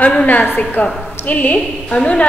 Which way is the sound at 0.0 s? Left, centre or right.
Left.